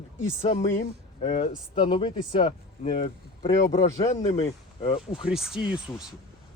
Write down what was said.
І самим становитися преображенними у Христі Ісусі.